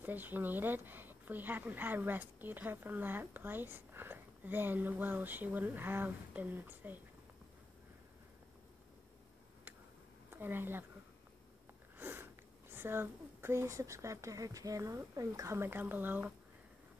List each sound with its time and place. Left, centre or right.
0.0 s a woman's voice: right
10.3 s a woman's voice: right
12.0 s sniff: right
12.7 s a woman's voice: right